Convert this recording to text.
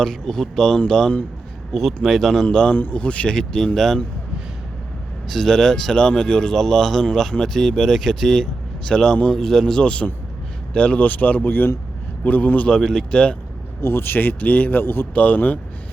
Uhud Dağı'ndan, Uhud Meydanı'ndan, Uhud Şehitliği'nden sizlere selam ediyoruz. Allah'ın rahmeti, bereketi, selamı üzerinize olsun. Değerli dostlar, bugün grubumuzla birlikte Uhud Şehitliği ve Uhud Dağı'nı